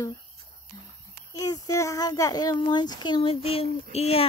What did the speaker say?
You still have that little munchkin with you? Yeah.